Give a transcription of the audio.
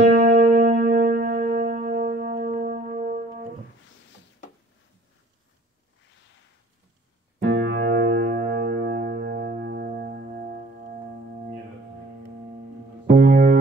Nie lepiej.